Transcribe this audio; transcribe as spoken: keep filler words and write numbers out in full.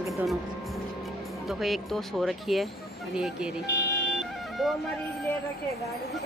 दोनों देखो, एक तो सो रखी है और एक ये रही। दो मरीज ले रखे गाड़ी।